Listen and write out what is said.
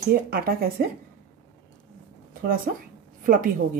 ये आटा कैसे थोड़ा सा फ्लफी हो गया।